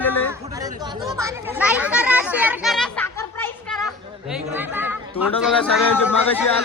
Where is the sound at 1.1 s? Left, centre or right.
Centre.